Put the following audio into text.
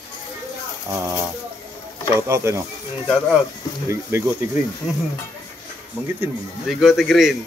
Shout out ano? Shout out. Bigote Green. Banggitin mo naman. Bigote Green.